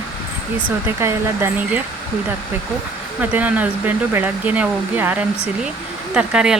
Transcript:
ಈ ಸೌತೆಕಾಯಿ ಎಲ್ಲ ದನಿಗೆ ಕುಯ್ದಾಕಬೇಕು. ಮತ್ತು ನನ್ನ ಹಸ್ಬೆಂಡು ಬೆಳಗ್ಗೆನೇ ಹೋಗಿ RMCಲಿ ತರಕಾರಿ ಎಲ್ಲ.